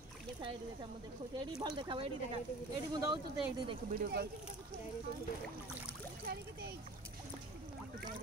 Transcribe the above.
ଦେଖା, ଏଇଠି ଦେଖା, ମୁଁ ଦେଖାଉଛି। ଏଇଠି ଭଲ ଦେଖା, ଏଇଠି ଦେଖା, ଏଇଠି ମୁଁ ଦଉଛି, ଏଇଠି ଦେଖ, ଭିଡ଼ିଓ କଲ୍।